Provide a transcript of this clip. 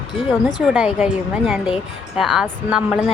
ഒന്ന് ചൂടായി കഴിയുമ്പോൾ ഞാൻ നമ്മൾ.